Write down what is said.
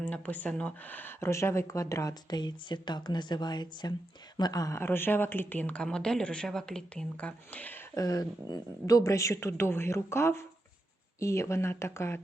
Написано "рожевий квадрат", здається, так називається. Рожева клітинка, модель "Рожева клітинка". Добре, що тут довгий рукав, і вона така.